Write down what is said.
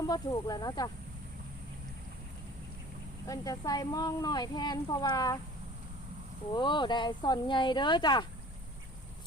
บ่ถูกแล้วเนาะจ้ะ เอิ้นจะใส่มองหน่อยแทนเพราะว่า โอ้ ได้ไอ้ซ่อนใหญ่เด้อจ้ะ